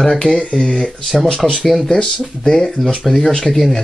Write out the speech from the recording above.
Para que seamos conscientes de los peligros que tiene.